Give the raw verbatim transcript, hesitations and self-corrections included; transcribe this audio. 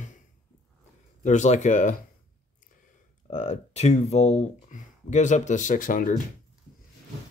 There's like a, a two volt, goes up to six hundred.